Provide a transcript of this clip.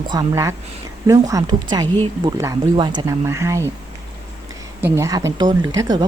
ความรัก เรื่องความทุกข์ใจที่บุตรหลานบริวารจะนำมาให้ อย่างเงี้ยค่ะเป็นต้นหรือถ้าเกิดว่า